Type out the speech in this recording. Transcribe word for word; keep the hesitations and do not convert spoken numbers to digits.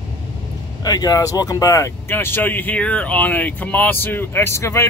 Hey guys, welcome back. Gonna show you here on a Komatsu excavator.